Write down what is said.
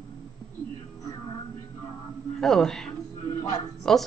Oh. Also.